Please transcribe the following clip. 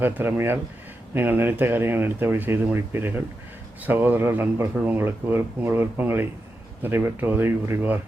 திறமையால் நீங்கள் நினைத்த காரியங்கள் நினைத்தபடி செய்து முடிப்பீர்கள். சகோதரர்கள், நண்பர்கள் உங்களுக்கு உங்கள் விருப்பங்களை நிறைவேற்ற உதவி புரிவார்கள்.